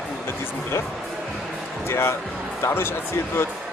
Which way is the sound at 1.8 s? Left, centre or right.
Left.